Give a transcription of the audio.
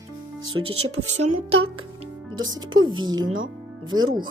Судячи по всьому, так. Досить повільно ви.